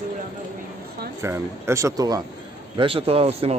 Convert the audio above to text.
באולם אירועים, נכון? כן, אש התורה. באש התורה עושים.